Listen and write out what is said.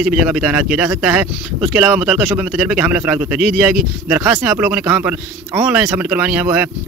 किसी भी जगह भी तैनात किया जा सकता है। उसके अलावा मुतल्लिका शोबे में तजर्बे के हामिल अफराद को तरजीह दी जाएगी। दरख्वास्तें आप लोगों ने कहाँ पर ऑनलाइन सबमिट करवानी है, वो है।